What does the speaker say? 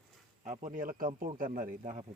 आपण याला कंपाऊंड करणार आहे 10 फूट.